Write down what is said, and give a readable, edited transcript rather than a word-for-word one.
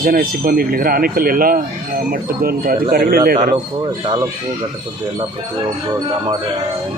ಜನ ಸಿಬ್ಬಂದಿಗಳಿದ್ದಾರೆ? ಆನೇಕಲ್ ಎಲ್ಲ ಮಟ್ಟದ ಅಧಿಕಾರಿಗಳು ಇಲ್ಲೇ ಇದ್ದಾರೆ. ತಾಲೂಕು ಘಟಕದ ಎಲ್ಲ ಪ್ರತಿಯೊಬ್ಬ ಗ್ರಾಮ.